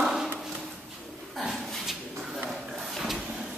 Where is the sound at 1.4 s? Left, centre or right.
Centre.